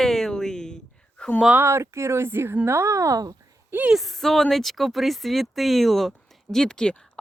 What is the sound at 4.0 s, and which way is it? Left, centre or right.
A woman's voice, centre.